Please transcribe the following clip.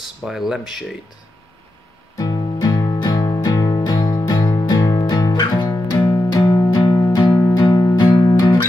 By Lampshade.